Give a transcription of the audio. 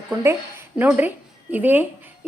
ಹಾಕ್ಕೊಂಡೆ ನೋಡಿರಿ. ಇವೇ.